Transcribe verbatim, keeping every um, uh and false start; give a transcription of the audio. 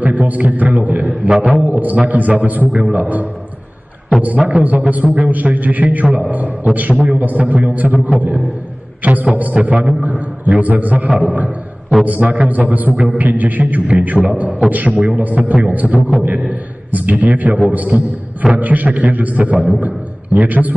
Polskiej w Drelowie nadało odznaki za wysługę lat. Odznakę za wysługę sześćdziesięciu lat otrzymują następujący druhowie: Czesław Stefaniuk, Józef Zacharuk. Odznakę za wysługę pięćdziesięciu pięciu lat otrzymują następujący druhowie: Zbigniew Jaworski, Franciszek Jerzy Stefaniuk, Mieczysław